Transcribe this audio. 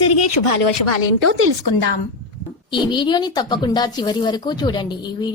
జరిగే శుభాలు అశుభాలేంటో తెలుసుకుందాం. ఈ వీడియోని తప్పకుండా చివరి వరకు చూడండి. ఈ